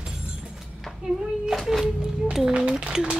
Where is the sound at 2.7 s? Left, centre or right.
Right.